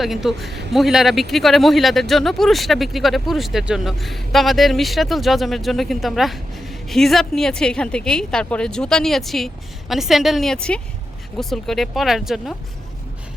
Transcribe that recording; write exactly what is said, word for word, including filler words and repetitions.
কিন্তু মহিলারা বিক্রি করে মহিলাদের জন্য, পুরুষরা বিক্রি করে পুরুষদের জন্য। তো আমাদের মিশরাতুল জজমের জন্য কিন্তু আমরা হিজাব নিয়েছি এখান থেকেই, তারপরে জুতা নিয়েছি, মানে স্যান্ডেল নিয়েছি গোসল করে পরার জন্য।